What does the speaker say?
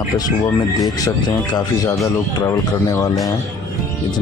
पे सुबह में देख सकते हैं काफ़ी ज़्यादा लोग ट्रैवल करने वाले हैं।